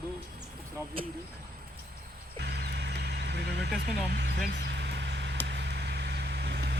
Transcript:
ఇప్పుడు ఇక్కడ పెట్టేసుకుందాం ఫ్రెండ్స్.